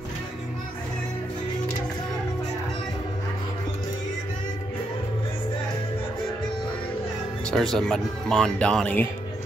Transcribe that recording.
So there's a Mondani.